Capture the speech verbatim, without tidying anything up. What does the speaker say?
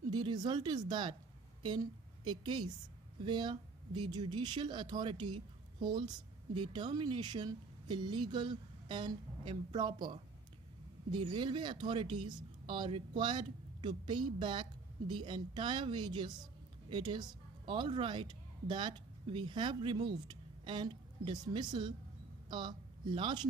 The result is that in a case where the judicial authority holds the termination illegal and improper, the railway authorities are required to pay back the entire wages. It is all right that we have removed and dismissal a large.